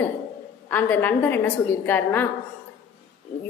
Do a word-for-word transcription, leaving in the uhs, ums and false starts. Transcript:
அந்த நண்பர் என்ன சொல்லியிருக்காருன்னா,